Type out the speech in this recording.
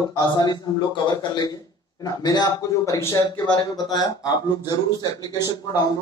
आसानी से हम लोग कवर कर लेंगे, है ना। मैंने आपको जो परीक्षा ऐप के बारे में बताया, आप लोग जरूर उस एप्लीकेशन को डाउनलोड।